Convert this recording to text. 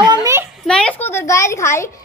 Mummy मैंने इसको उधर गाय दिखाई।